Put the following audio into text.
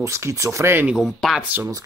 schizofrenico, un pazzo, uno